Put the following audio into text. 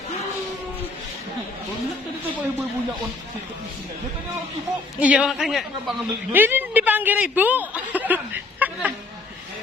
Lihat tadi tuh ibu-ibunya on situ di sini aja tadi lawan ibu. Iya, makanya. Ini dipanggil ibu.